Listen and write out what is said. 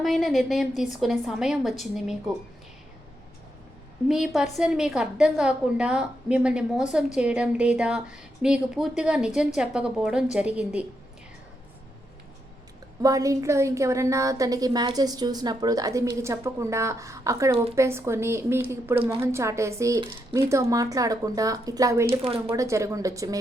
నిర్ణయం తీసుకునే సమయం వచ్చింది మీకు. మీ పర్సన్ మీకు అర్థం కాకుండా మిమ్మల్ని మోసం చేయడం లేదా మీకు పూర్తిగా నిజం చెప్పకపోవడం జరిగింది. వాళ్ళ ఇంట్లో ఇంకెవరన్నా తనకి మ్యాచెస్ చూసినప్పుడు అది మీకు చెప్పకుండా అక్కడ ఒప్పేసుకొని మీకు ఇప్పుడు మొహం చాటేసి మీతో మాట్లాడకుండా ఇట్లా వెళ్ళిపోవడం కూడా జరుగుండొచ్చు.